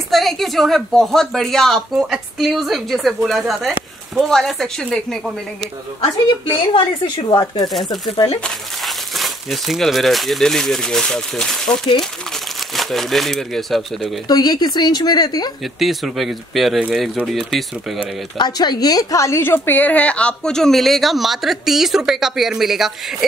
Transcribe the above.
इस तरह के जो है बहुत बढ़िया आपको एक्सक्लूसिव जिसे बोला जाता है वो वाला सेक्शन देखने को मिलेंगे। अच्छा, ये प्लेन वाले से शुरुआत करते हैं सबसे पहले। ये सिंगल वेरायटी है, डेली वेयर के हिसाब से। ओके, इस तरह डेली वेयर के हिसाब से देखो। तो ये किस रेंज में रहती है? ये 30 रुपए की पेयर रहेगा, एक जोड़ी ये 30 रुपए का रहेगा इतना। अच्छा, ये खाली जो पेयर है आपको जो मिलेगा मात्र 30 रुपए का पेयर मिलेगा।